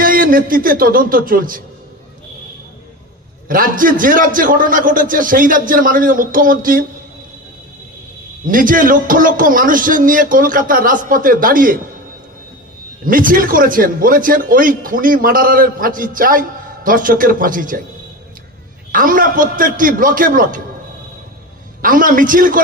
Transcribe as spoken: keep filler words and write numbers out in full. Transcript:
এর নেতৃত্বে তদন্ত চলছে। রাজ্যে যে রাজ্যে ঘটনা ঘটেছে সেই রাজ্যের মাননীয় মুখ্যমন্ত্রী নিজে লক্ষ লক্ষ মানুষের নিয়ে কলকাতার রাজপথে দাঁড়িয়ে মিছিল করেছেন, বলেছেন ওই খুনি মার্ডারারের ফাঁসি চাই, ধর্ষকের ফাঁসি চাই। আমরা প্রত্যেকটি ব্লকে ব্লকে আমরা মিছিল করে।